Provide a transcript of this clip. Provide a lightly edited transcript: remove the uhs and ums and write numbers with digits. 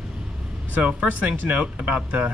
So first thing to note about the